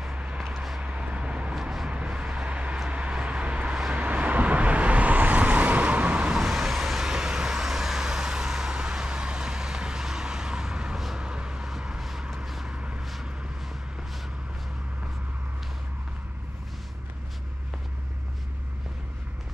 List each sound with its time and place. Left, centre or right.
0.0 s vehicle: right
0.5 s vehicle: centre
0.7 s vehicle: right
1.5 s vehicle: centre
1.9 s vehicle: right
6.3 s vehicle: centre
11.1 s a sound: centre
12.0 s vehicle: centre
12.7 s vehicle: right